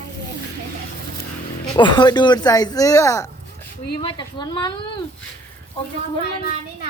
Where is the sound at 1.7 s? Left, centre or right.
Centre.